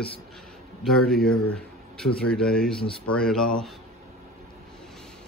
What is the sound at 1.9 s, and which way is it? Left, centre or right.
Speech, centre.